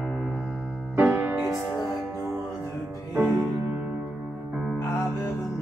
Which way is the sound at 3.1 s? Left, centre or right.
Right.